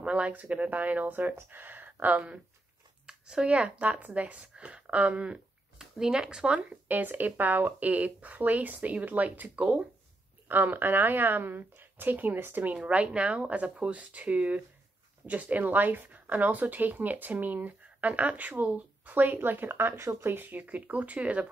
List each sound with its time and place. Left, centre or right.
0.0 s speech: right
3.1 s speech: centre
10.5 s speech: right
12.7 s speech: right